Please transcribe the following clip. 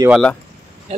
ये वाला।